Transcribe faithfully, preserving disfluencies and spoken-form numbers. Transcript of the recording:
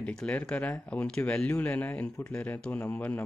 Declare करा है। अब उनकी वैल्यू लेना है, इनपुट ले रहे हैं तो नम वन।